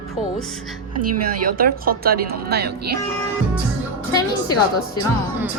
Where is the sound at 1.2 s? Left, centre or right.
Right.